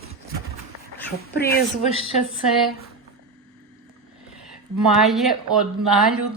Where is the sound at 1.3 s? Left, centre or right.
Left.